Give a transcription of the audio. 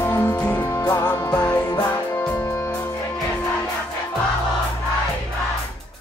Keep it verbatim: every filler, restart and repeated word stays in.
Kirkkaan päivän.